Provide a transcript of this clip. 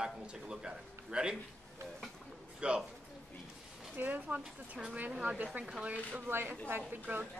And we'll take a look at it. You ready? Go. Students want to determine how different colors of light affect the growth.